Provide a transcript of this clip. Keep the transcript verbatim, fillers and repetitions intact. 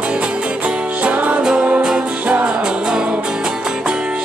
Shalom, shalom.